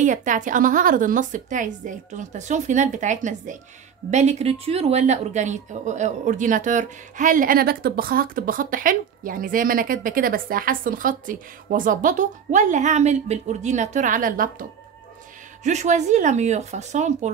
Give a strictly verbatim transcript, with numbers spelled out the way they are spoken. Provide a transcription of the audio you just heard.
بتاعتي، أنا هعرض النص بتاعي إزاي، ال présentation finale بتاعتنا إزاي، par l'écriture ولا ordinateur؟ هل أنا بكتب بخ... هكتب بخط حلو، يعني زي ما أنا كاتبه كده بس أحسن خطي واظبطه، ولا هعمل بال ordinateur على اللابتوب؟ Je choisis la meilleure façon pour.